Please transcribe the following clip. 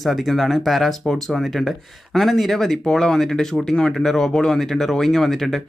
സാധിക്കുന്നതാണ്. Para sports വന്നിട്ടുണ്ട്. അങ്ങനെ നിരവധി പോളോ വന്നിട്ടുണ്ട്, ഷൂട്ടിംഗ് വന്നിട്ടുണ്ട്, റോബോൾ വന്നിട്ടുണ്ട്, റോയിങ് വന്നിട്ടുണ്ട്.